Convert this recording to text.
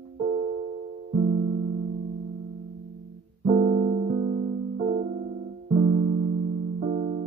(no speech)